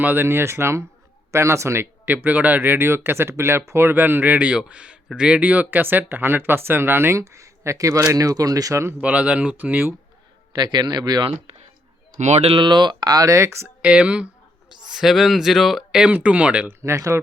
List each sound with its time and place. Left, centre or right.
0.0 s speech: right
2.0 s speech: right
9.0 s speech: centre
10.5 s speech: right
12.5 s speech: right
13.8 s speech: centre
16.8 s speech: right